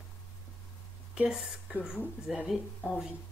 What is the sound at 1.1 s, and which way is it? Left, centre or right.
Speech, centre.